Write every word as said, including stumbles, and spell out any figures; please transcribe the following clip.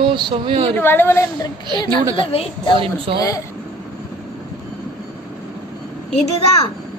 செமையா இப்படி வலுவலுன்னு இருக்கு, நல்ல வெயிட். ஒரு நிமிஷம். இதுதான்.